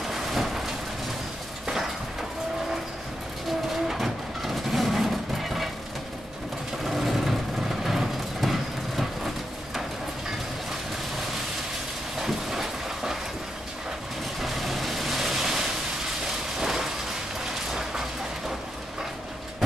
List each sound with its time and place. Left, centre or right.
0.1 s vehicle: centre
3.6 s vehicle: centre
6.8 s vehicle: centre
12.2 s train: centre
14.4 s vehicle: centre
16.3 s a sound: centre